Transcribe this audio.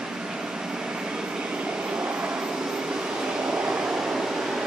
(no speech)